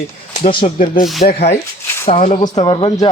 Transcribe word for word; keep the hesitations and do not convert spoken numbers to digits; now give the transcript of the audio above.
দর্শকদের দেখাই তাহলে বুঝতে পারবেন যে।